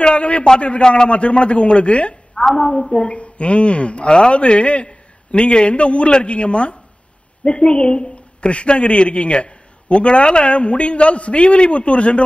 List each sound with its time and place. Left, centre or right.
0.0 s a man's voice: left
2.3 s a woman's voice: centre
3.0 s a woman's voice: left